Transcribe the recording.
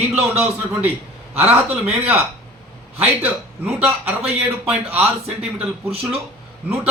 దీంట్లో ఉండవలసినటువంటి అర్హతలు మెయిన్గా హైట్ 167.6 సెంటీమీటర్లు పురుషులు, నూట